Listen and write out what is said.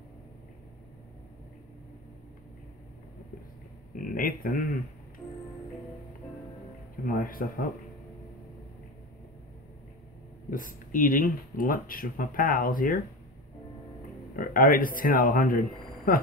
Nathan. Get my stuff up. Just eating lunch with my pals here. I rate this 10 out of 100.